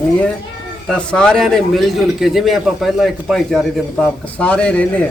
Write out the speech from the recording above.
ہے تاں ساریاں نے مل جل کے، جیویں آپاں پہلاں اک بھائی چارے دے مطابق سارے رہندے آ۔